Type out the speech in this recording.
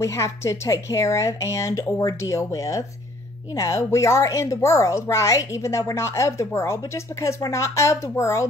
We have to take care of and or deal with. You know, we are in the world, right? Even though we're not of the world, but just because we're not of the world